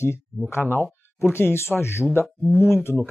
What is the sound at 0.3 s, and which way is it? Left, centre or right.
Speech, centre.